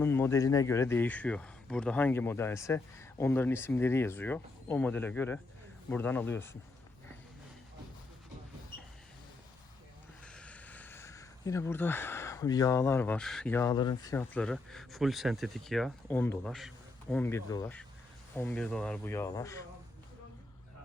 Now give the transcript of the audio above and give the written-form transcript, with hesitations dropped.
Modeline göre değişiyor. Burada hangi modelse onların isimleri yazıyor. O modele göre buradan alıyorsun. Yine burada yağlar var. Yağların fiyatları full sentetik yağ 10 dolar, 11 dolar, 11 dolar bu yağlar.